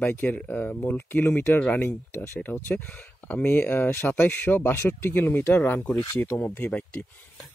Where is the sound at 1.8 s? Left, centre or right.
Left.